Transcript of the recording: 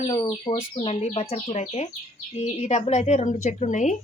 కోసుకుందండి బచ్చల కూర అయితే. ఈ డబ్బులు అయితే 2 చెట్లు ఉన్నాయి.